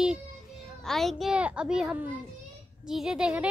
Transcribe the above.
आएंगे। अभी हम चीज़ें देखने।